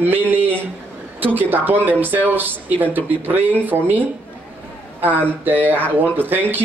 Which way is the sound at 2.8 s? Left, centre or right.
Right.